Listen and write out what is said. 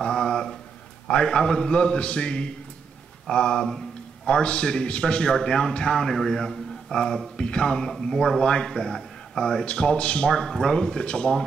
I would love to see our city, especially our downtown area, become more like that. It's called smart growth. It's a long